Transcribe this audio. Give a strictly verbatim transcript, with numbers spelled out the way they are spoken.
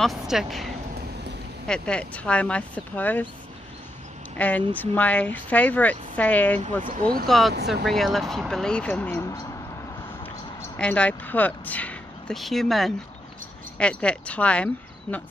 Agnostic at that time, I suppose. And my favorite saying was, all gods are real if you believe in them. And I put the human at that time, not